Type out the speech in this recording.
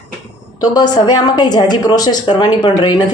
તો બસ હવે આમાં કંઈ ઝાઝી પ્રોસેસ કરવાની પણ રહી નથી.